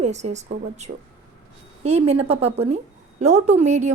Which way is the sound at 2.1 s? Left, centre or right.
Right.